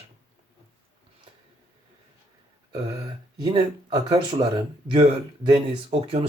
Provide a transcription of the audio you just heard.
Yine akarsuların göl, deniz, okyanus.